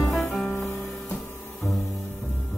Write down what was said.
(no speech)